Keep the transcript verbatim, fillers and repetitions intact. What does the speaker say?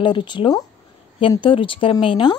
రుచులు ఎంతో రుచికరమైన.